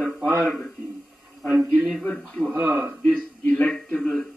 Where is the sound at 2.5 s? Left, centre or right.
Right.